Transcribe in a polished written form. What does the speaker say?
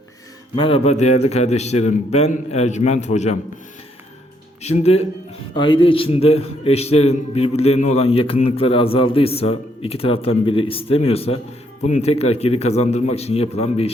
Merhaba değerli kardeşlerim, ben Ercüment Hocam. Şimdi aile içinde eşlerin birbirlerine olan yakınlıkları azaldıysa, iki taraftan biri istemiyorsa bunu tekrar geri kazandırmak için yapılan bir